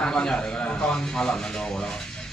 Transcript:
มังกรใหญ่เลยก็ได้ มังกร มาหลอดมาโลแล้ว